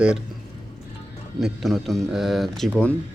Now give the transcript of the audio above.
নিত্য নতুন জীবন।